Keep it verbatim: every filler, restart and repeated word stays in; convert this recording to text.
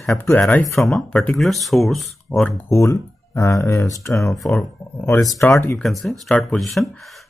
Have to arrive from a particular source or goal uh, uh, for, or a start, you can say start position.